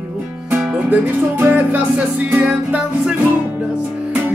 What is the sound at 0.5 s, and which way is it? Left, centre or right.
Music, centre.